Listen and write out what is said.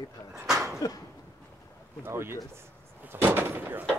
Patch. Oh, yes. It's a hard figure.